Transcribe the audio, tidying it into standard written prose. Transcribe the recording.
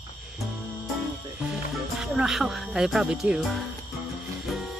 I don't know how, I probably do.